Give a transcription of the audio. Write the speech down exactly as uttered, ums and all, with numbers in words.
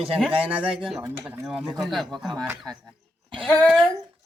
શંકાય ના જાય કે? માર ખાતા.